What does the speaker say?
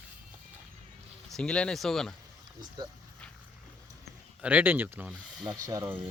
Single అయినా ఇస్తావు కదా? ఇస్తా. రేట్ ఏం చెప్తున్నావు అన్న? 1,60,000.